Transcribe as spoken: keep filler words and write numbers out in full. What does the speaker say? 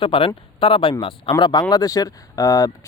পারেন তারা বাইম মাছ। আমরা বাংলাদেশের।